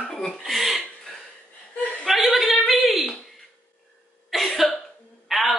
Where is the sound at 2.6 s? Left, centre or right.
Centre.